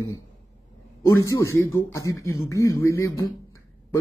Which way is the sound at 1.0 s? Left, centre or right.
Centre.